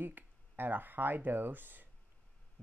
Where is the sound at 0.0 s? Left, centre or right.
Right.